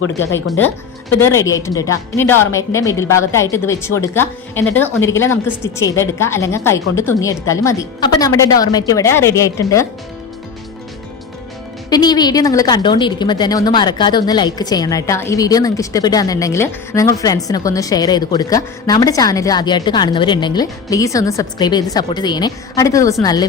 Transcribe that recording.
കൊടുക്കുക കൈകൊണ്ട്. അപ്പോൾ ഇത് റെഡി ആയിട്ടുണ്ട് കേട്ടോ. ഇനി ഡോർമേറ്റിന്റെ മിഡിൽ ഭാഗത്തായിട്ട് ഇത് വെച്ച് കൊടുക്കുക. എന്നിട്ട് ഒന്നിരിക്കലും നമുക്ക് സ്റ്റിച്ച് ചെയ്തെടുക്കാം, അല്ലെങ്കിൽ കൈകൊണ്ട് തുന്നിയെടുത്താലും മതി. അപ്പോൾ നമ്മുടെ ഡോർമേറ്റ് ഇവിടെ റെഡി ആയിട്ടുണ്ട്. പിന്നെ ഈ വീഡിയോ നിങ്ങൾ കണ്ടുകൊണ്ടിരിക്കുമ്പോൾ തന്നെ ഒന്ന് മറക്കാതെ ഒന്ന് ലൈക്ക് ചെയ്യണം കേട്ടോ. ഈ വീഡിയോ നിങ്ങൾക്ക് ഇഷ്ടപ്പെടുകയാണെന്നുണ്ടെങ്കിൽ നിങ്ങൾ ഫ്രണ്ട്സിനൊക്കെ ഒന്ന് ഷെയർ ചെയ്ത് കൊടുക്കുക. നമ്മുടെ ചാനൽ ആദ്യമായിട്ട് കാണുന്നവരുണ്ടെങ്കിൽ പ്ലീസ് ഒന്ന് സബ്സ്ക്രൈബ് ചെയ്ത് സപ്പോർട്ട് ചെയ്യണേ. അടുത്ത ദിവസം നല്ല